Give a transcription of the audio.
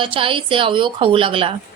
आईचे अवयव खाऊ लागला.